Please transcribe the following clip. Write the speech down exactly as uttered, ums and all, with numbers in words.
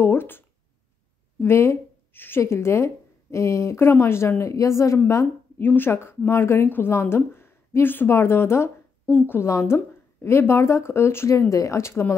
Yoğurt ve şu şekilde e, gramajlarını yazarım ben. Yumuşak margarin kullandım. Bir su bardağı da un kullandım. Ve bardak ölçülerini de açıklamalar.